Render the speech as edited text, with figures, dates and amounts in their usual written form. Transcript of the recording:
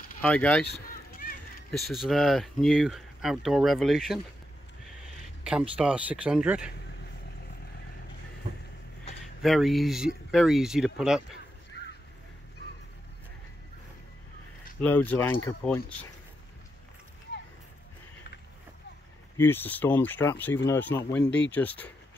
Hi guys, this is the new Outdoor Revolution Campstar 600. Very easy to put up. Loads of anchor points. Use the storm straps even though it's not windy, just